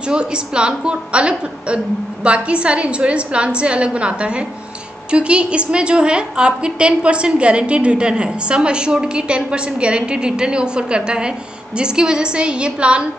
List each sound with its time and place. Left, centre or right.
0.0 s a woman's voice: centre